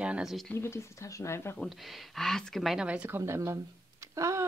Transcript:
Also ich liebe diese Taschen einfach und gemeinerweise kommt da immer.